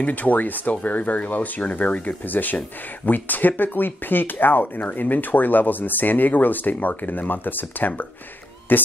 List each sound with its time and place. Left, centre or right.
0.0 s speech: left